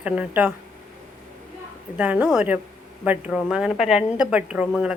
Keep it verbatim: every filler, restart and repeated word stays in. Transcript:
കേട്ടോ. ഇതാണ് ഒരു ബെഡ്റൂം. അങ്ങനെ ഇപ്പോൾ രണ്ട് ബെഡ്റൂമുകൾ.